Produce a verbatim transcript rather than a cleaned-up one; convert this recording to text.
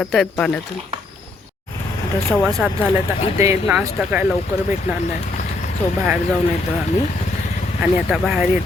जात आहेत पाण्यातून. आता सव्वा सात झाले, तर इथे नाश्ता काय लवकर भेटणार नाही, सो बाहेर जाऊन येतो आम्ही. आणि आता बाहेर येतो.